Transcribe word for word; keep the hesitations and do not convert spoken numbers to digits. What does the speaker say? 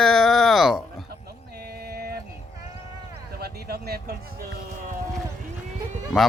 ว ครับน้องแนน สวัสดีน้องแนนคนสวย มา